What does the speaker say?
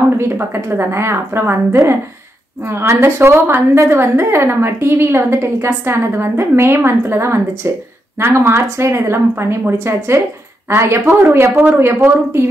வீட்டு பக்கத்தில் தானே. அப்புறம் வந்து அந்த ஷோ வந்தது வந்து நம்ம டிவியில் வந்து டெலிகாஸ்ட் ஆனது வந்து மே மந்தில் தான் வந்துச்சு. நாங்கள் மார்ச்ல இதெல்லாம் பண்ணி முடிச்சாச்சு. எப்போ வரும் எப்போ வரும் எப்போ வரும் டிவி.